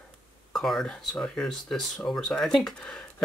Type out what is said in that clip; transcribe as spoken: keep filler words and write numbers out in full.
card. So here's this oversight. I think.